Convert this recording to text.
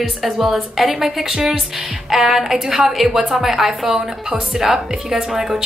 As well as edit my pictures. And I do have a what's on my iPhone posted up if you guys want to go